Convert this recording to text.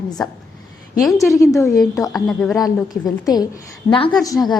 నిజం. ఏం జరిగిందో ఏంటో అన్న వివరాల్లోకి వెళ్తే నాగార్జున గారు.